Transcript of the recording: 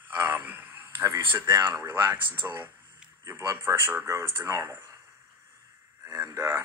Have you sit down and relax until your blood pressure goes to normal. And